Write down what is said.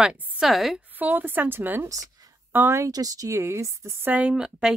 Right, so for the sentiment, I just use the same